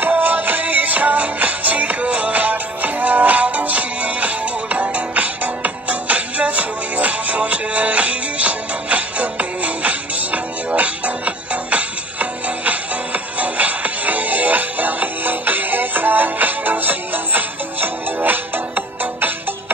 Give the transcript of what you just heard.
我对唱起歌儿跳起舞来，跟着秋意诉说这一生的悲喜。月亮你别再有心思。